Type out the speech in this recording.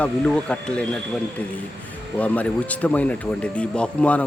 విలువ కట్టలేనటువంటిది, మరి ఉచితమైనటువంటిది, బహుమానం.